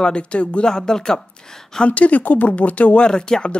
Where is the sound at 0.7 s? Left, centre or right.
Centre.